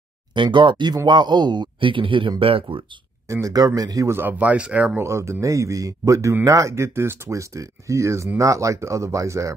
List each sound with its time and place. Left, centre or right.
0.3 s speech: right
3.3 s speech: right
3.5 s a man's voice: right
4.1 s speech: right
4.9 s speech: right